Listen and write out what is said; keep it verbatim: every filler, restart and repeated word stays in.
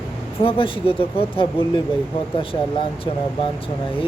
প্রবাসীগত কথা বললে ভাই হতাশা, লাঞ্ছনা, বাঞ্ছনা।